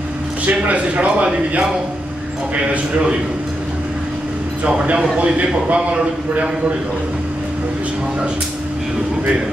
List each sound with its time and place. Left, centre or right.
0.5 s a man's voice: right
4.6 s a man's voice: right